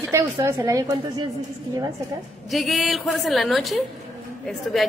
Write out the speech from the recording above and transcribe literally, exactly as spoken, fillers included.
¿Qué te gustó de Celaya? ¿Cuántos días dices que llevas acá? Llegué el jueves en la noche, estuve